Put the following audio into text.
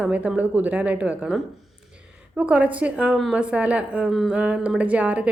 സമയത്ത് നമ്മളത് കുതിരാനായിട്ട് വെക്കണം. അപ്പോൾ കുറച്ച് ആ മസാല നമ്മുടെ ജാറ്.